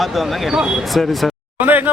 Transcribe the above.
பார்த்து வந்தாங்க எடுத்து. சரி சார். வந்து எங்கே?